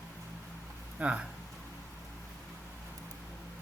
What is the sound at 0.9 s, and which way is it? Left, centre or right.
Speech, centre.